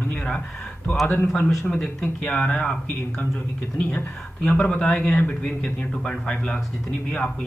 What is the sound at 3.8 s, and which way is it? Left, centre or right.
Speech, left.